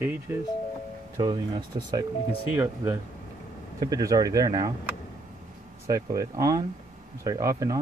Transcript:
Gauges telling us to cycle. You can see the temperature's already there now. Cycle it on, I'm sorry, off and on.